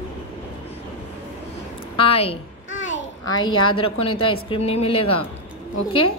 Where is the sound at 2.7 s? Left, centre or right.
Left.